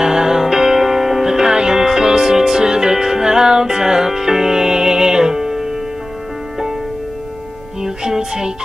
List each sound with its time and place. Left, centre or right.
0.0 s music: centre
7.8 s music: centre